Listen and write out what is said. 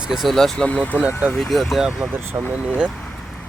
আজকে চলে আসলাম নতুন একটা ভিডিওতে আপনাদের সামনে নিয়ে।